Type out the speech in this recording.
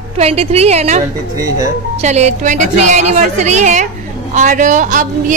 23 है ना? 23 है। चलिए 23 एनिवर्सरी है। और अब ये।